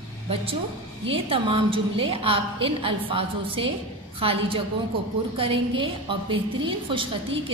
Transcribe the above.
बच्चों, ये तमाम जुमले आप इन अल्फाजों से खाली जगहों को पुर करेंगे और बेहतरीन खुशखती के।